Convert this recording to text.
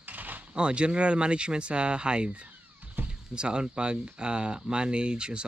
Oh, general management sa hive. Unsaon pag manage, unsaon.